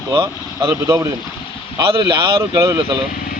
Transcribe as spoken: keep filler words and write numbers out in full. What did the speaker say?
ಅದ್ರ ಬಿದ್ದೋಗ್ಬಿಟ್ಟಿದ್ದೀನಿ. ಆದರೆ ಇಲ್ಲಿ ಯಾರೂ ಕೇಳೋದಿಲ್ಲ ಸರ್.